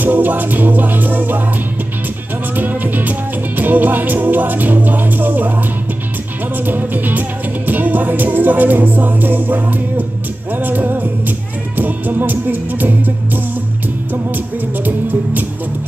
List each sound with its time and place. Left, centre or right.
0.0 s music: right
2.5 s music: right
6.5 s music: right
14.9 s music: right